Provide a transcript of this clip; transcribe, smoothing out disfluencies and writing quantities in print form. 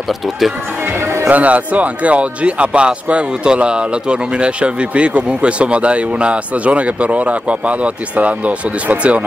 Per tutti. Randazzo, anche oggi a Pasqua hai avuto la tua nomination MVP, comunque insomma dai una stagione che per ora qua a Padova ti sta dando soddisfazione.